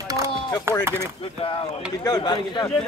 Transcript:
Go forehand, Jimmy. Keep going, buddy. Keep going.